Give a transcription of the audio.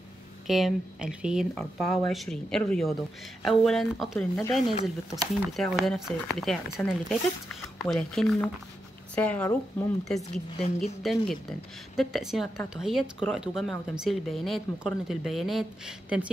كام؟ 2024. الرياضة، أولا قطر الندى نازل بالتصميم بتاعه ده نفس بتاع السنة اللي فاتت، ولكنه سعره ممتاز جدا جدا جدا. ده التقسيمة بتاعته هي قراءة وجمع وتمثيل البيانات، مقارنة البيانات، تمثيل.